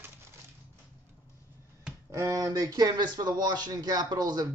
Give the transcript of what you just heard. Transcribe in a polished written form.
And a canvas for the Washington Capitals of